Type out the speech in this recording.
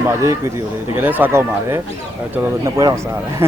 ပါသေးကွီတီကိုလေတကယ်လည်းစားကောင်းပါတယ်။ကျွန်တော်တို့နှစ်ပွဲတောင်စားရတယ်။